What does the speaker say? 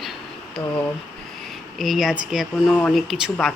তো এই আজকে এখনও অনেক কিছু বাকি।